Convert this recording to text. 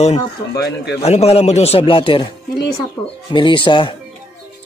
Opo. Ano pangalan mo doon sa blatter? Melissa po. Melissa.